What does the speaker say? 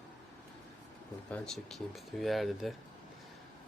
Buradan çekeyim. Şu yerde de.